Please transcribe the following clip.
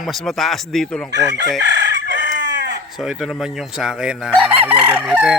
Mas mataas dito ng konti. So ito naman yung sa akin na gagamitin.